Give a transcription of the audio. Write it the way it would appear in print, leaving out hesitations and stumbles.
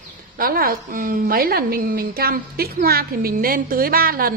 Đó là mấy lần mình chăm. Kích hoa thì mình nên tưới 3 lần.